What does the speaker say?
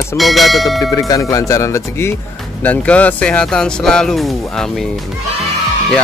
Semoga tetap diberikan kelancaran rezeki dan kesehatan selalu. Amin. Ya,